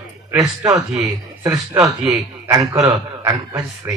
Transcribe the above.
ଶ୍ରେଷ୍ଠ ଯିଏ, ଶ୍ରେଷ୍ଠ ଯିଏ, ତାଙ୍କୁ କୁହାଯାଏ।